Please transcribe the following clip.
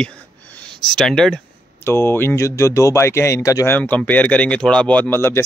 Standard. तो इन जो दो बाइकें हैं इनका जो है हम कंपेयर करेंगे थोड़ा बहुत, मतलब जैसे।